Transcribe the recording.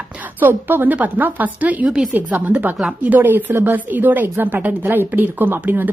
So இப்போ வந்து பார்த்தோம்னா first UPSC exam வந்து பார்க்கலாம். இதோட சிலபஸ், இதோட எக்ஸாம் பேட்டர்ன் இதெல்லாம் எப்படி இருக்கும் அப்படின்னு வந்து.